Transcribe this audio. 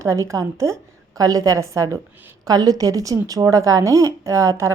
రవికాంత్ కళ్ళు తెరుస్తాడు. కళ్ళు తెరిచి చూడగానే తన.